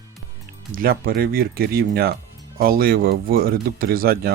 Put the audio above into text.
Для перевірки рівня оливи в редукторі заднього